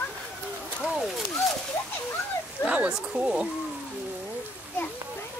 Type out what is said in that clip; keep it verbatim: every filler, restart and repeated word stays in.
Oh, That was cool. Yeah.